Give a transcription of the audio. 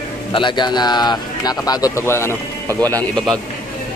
Talagang nakapagod pag walang ano, pag walang ibabag.